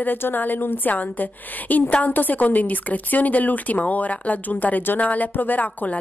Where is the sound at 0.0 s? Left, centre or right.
Left.